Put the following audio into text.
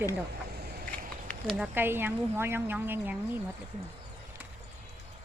เป็นดอก เพิ่นว่าไก่อิหยังงูหัวหยองๆแยงๆมีหมดเลยพี่น้อง